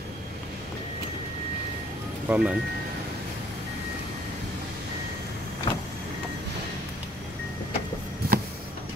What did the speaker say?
关门。